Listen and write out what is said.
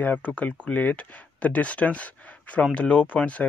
Have to calculate the distance from the low point.